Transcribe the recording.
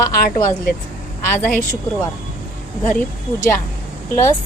8 वाजलेत. आज आहे शुक्रवार. घरी पूजा प्लस.